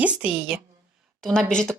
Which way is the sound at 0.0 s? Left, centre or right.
Centre.